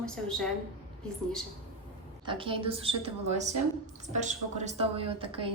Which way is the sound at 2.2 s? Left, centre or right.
Centre.